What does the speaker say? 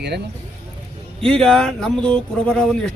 ಈಗ ನಮ್ಮದು ಕುರುಬರ ಒಂದು.